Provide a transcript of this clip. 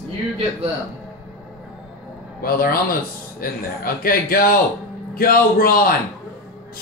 You get them. Well, they're almost in there. Okay, go! Go, Ron!